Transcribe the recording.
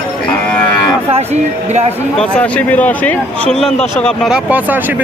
85 82। 85 82। শুনলেন দর্শক আপনারা, 85।